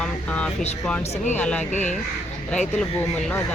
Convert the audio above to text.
Fish పాండ్స్ని అలాగే రైతుల భూముల్లో.